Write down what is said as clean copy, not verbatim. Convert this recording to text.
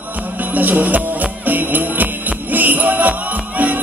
จะชวนน้องไปภูเก็ต